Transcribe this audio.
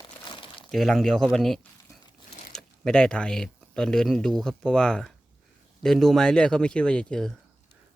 เจอรังเดียวครับวันนี้ ไม่ได้ถ่ายตอนเดินดูครับ เพราะว่า เดินดูมาเรื่อยเขาไม่คิดว่าจะเจอ